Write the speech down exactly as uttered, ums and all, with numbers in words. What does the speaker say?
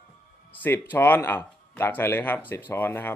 สิบช้อนอ่ะตักใส่เลยครับสิบช้อนนะครับ